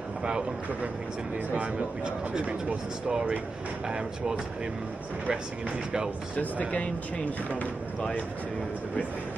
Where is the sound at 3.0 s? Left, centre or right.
Centre.